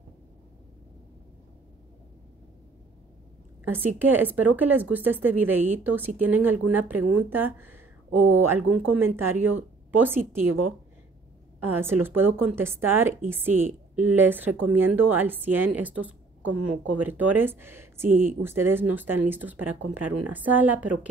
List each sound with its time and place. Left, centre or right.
3.6 s speech: centre
11.8 s speech: centre
20.0 s speech: right
20.3 s speech: centre